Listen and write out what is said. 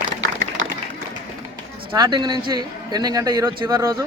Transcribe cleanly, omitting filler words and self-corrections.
Starting నుంచి ending అంటే ఈరోజు చివరి రోజు.